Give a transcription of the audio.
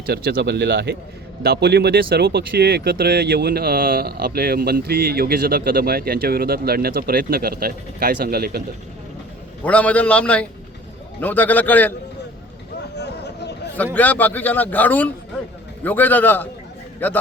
चर्चेचा बनलेला आहे. दापोलीमध्ये सर्व पक्षीय एकत्र येऊन आपले मंत्री योगेशदादा कदम आहेत, यांच्या विरोधात लढण्याचा प्रयत्न करतायत. काय सांगाल एकंदर? घोडा मैदान लांब नाही, 9 तारखेला कळेल. सगळ्या बाकीच्यांना गाडून योगेशदादा या.